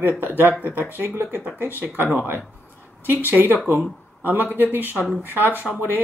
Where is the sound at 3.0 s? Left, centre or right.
Right.